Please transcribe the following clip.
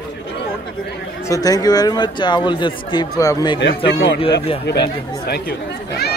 So thank you very much. I will just keep making some videos. Yeah, thank you. Thank you.